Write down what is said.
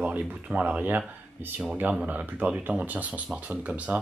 Voir les boutons à l'arrière. Et si on regarde, voilà, la plupart du temps, on tient son smartphone comme ça.